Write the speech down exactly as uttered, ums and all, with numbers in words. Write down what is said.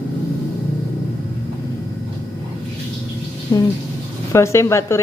Hmm. Bose Mbak.